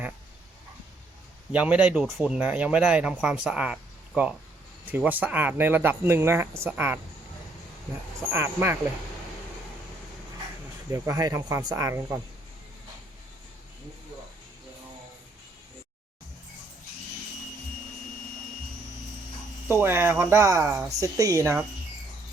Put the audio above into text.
ยังไม่ได้ดูดฝุ่นนะ ยังไม่ได้ทำความสะอาดก็ถือว่าสะอาดในระดับหนึ่งนะฮะสะอาด นะสะอาดมากเลย เดี๋ยวก็ให้ทำความสะอาดกันก่อน ตู้แอร์ Honda City นะครับ